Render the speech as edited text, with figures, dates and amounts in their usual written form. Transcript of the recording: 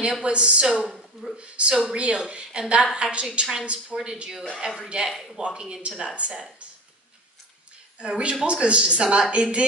It was so, so real, and that actually transported you every day walking into that set. Oui, je pense que ça m'a aidé.